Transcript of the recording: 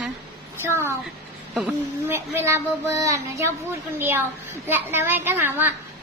ชอบ เวลาเบอร์เบอร์หนูชอบพูดคนเดียว และแม่ก็ถามว่า